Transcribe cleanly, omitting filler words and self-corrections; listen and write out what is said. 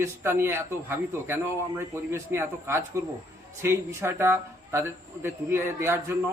পরিবেশটা নিয়ে এত ভাবিত, কেন আমরা এই পরিবেশ নিয়ে এত কাজ করব, সেই বিষয়টা তাদের মধ্যে তুলে দেওয়ার জন্য।